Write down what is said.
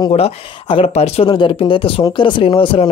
కూడా అక్కడ పరిశోధన జరిపింది. అయితే సుంకర శ్రీనివాసరావు.